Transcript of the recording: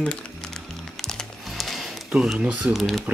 Тоже на силу я.